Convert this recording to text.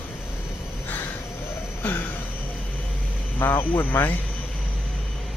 มาอ้วนไหม